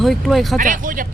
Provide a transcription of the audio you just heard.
เฮ้ย กล้วยเขาจะ